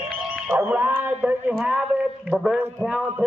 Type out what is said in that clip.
All right, there you have it. The very talented.